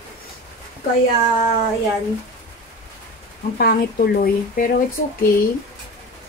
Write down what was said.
Kaya, yan. Ang pangit tuloy. Pero it's okay.